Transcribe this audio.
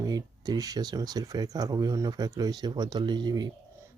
Minute 30 SMS এর pack. আরও বিভিন্ন প্যাক রয়েছে, 45 জিবি।